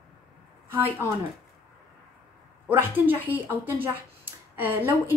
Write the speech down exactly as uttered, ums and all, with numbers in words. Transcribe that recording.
High honor، وراح تنجحي أو تنجح آه، لو.